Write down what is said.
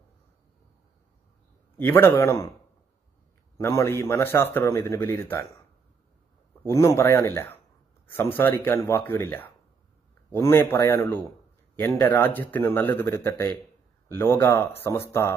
ഇവിടെ വേണം നമ്മൾ ഈ മനഃശാസ്ത്രപരം ഇതിനെ വിലയിരുത്താൻ. ഒന്നും പറയാനില്ല, സംസാരിക്കാൻ വാക്കുകളില്ല. ഒന്നേ പറയാനുള്ളൂ, എന്റെ രാജ്യത്തിന് നല്ലത് വരുത്തട്ടെ ലോക സമസ്ത.